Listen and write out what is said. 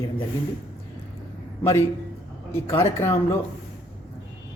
చేయడం జరిగింది. మరి ఈ కార్యక్రమంలో.